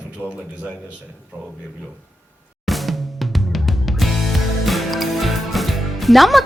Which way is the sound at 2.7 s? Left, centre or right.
Centre.